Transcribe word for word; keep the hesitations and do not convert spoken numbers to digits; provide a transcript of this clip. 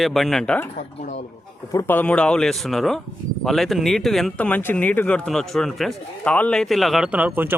బండి అంట. ఇప్పుడు పదమూడు ఆవులు వేస్తున్నారు. వాళ్ళైతే నీట్గా, ఎంత మంచి నీట్గా కడుతున్నారు చూడండి ఫ్రెండ్స్. తాళ్ళు అయితే ఇలా కడుతున్నారు కొంచెం.